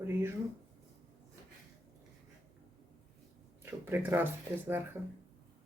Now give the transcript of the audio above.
Ріжу, щоб прикрасити зверху.